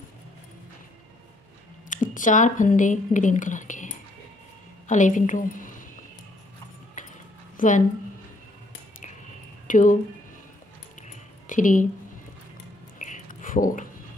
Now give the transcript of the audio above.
4 फंदे green colour के, 11 रो, 1 2 3 4।